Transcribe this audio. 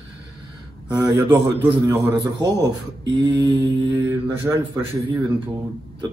Я дуже на нього розраховував, і, на жаль, в першій грі він